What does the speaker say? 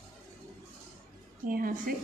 यहाँ से।